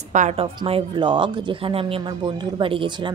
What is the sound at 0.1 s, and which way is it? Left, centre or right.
A woman's voice, right.